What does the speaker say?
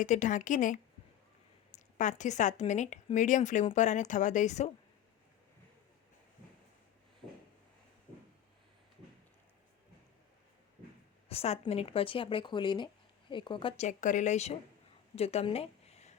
રીતે ઢાંકીને 5થી 7 minute medium flame ઉપર આને થવા દઈશું. 7 મિનિટ પછી આપણે ખોલીને એક વખત ચેક કરી લઈશું. જો તમને